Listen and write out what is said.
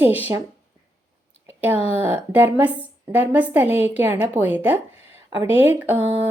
ശേഷം ധർമ്മസ്ഥലയേക്കാണ് പോയത്. അവിടെ.